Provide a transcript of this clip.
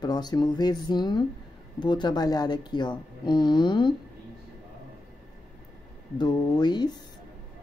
Próximo Vzinho, vou trabalhar aqui, ó, 1, 2.